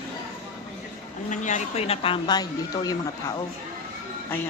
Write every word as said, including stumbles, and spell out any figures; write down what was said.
Ang nangyari po ay natambay dito yung mga tao. Ayan.